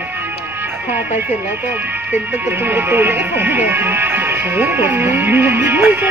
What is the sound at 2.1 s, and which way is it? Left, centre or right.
Speech, right.